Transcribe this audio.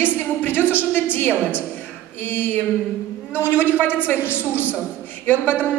Если ему придется что-то делать, и, ну, у него не хватит своих ресурсов, и он поэтому